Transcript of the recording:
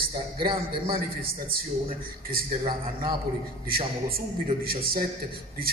Questa grande manifestazione che si terrà a Napoli, diciamolo subito, 17,